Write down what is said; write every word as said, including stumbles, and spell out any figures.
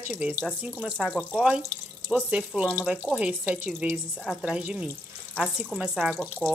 Vezes. Assim como essa água corre, você, fulano, vai correr sete vezes atrás de mim. Assim como essa água corre.